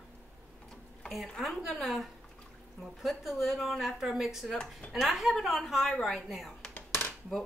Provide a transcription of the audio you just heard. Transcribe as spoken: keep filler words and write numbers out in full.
And I'm gonna, I'm gonna put the lid on after I mix it up. And I have it on high right now. But